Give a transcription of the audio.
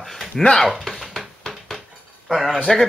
Now, hang on a second.